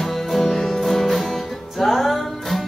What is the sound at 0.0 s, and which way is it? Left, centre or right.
Music, centre.